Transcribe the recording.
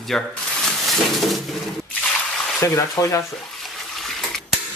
劲儿。先给它焯一下水。